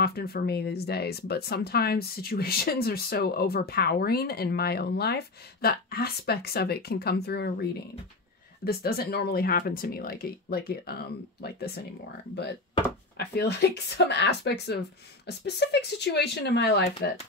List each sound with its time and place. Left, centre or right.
0.0 s speech: left
8.6 s speech: left
13.2 s speech: left